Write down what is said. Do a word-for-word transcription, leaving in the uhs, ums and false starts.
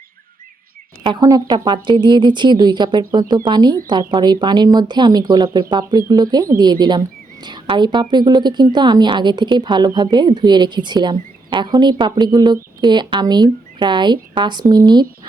এখন একটা পাত্রে দিয়ে দিচ্ছি দুই কাপের মতো পানি। তারপর এই পানির মধ্যে আমি গোলাপের পাপড়িগুলোকে দিয়ে দিলাম। আর এই পাপড়িগুলোকে কিন্তু আমি আগে থেকেই ভালোভাবে ধুয়ে রেখেছিলাম। এখন এই পাপড়িগুলোকে আমি প্রায় পাঁচ মিনিট।